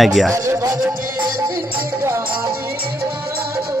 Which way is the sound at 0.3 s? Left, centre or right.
Right.